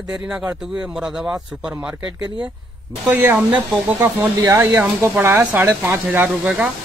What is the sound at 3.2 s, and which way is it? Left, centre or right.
Speech, centre.